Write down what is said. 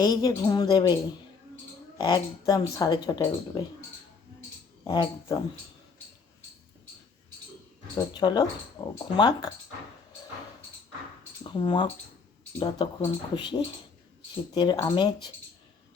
এই যে ঘুম দেবে, একদম 6:30টায় উঠবে একদম। তো চলো, ও ঘুমাক ঘুমাক যতক্ষণ খুশি, শীতের আমেজ।